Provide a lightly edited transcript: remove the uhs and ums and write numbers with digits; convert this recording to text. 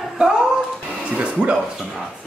Sieht das gut aus beim Arzt?